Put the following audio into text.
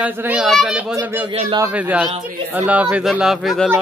आज पहले बहुत लंबी हो गया। अल्लाह हाफिज़ यार, अल्लाह हाफिज़, अल्लाह हाफिज़, अल्लाह।